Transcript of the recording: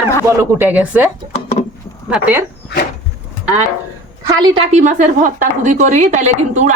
বলক উঠে গেছে ভাতের। আর খালি টাকি মাছের ভর্তা যদি করি তাহলে কিন্তু।